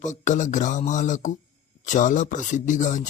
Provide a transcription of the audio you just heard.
పక్కల గ్రామాలకు చాలా ప్రసిద్ధిగాంచిన.